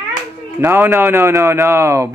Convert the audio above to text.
No, no, no, no, no.